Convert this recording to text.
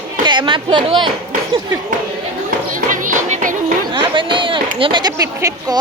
แกะมาเผื่อด้วย ทางนี้เองไม่ไปทางนู้น อ่ะไปนี่เดี๋ยวแม่จะปิดคลิปก่อน